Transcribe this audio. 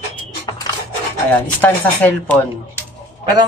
Ayan, stand sa cellphone. Pero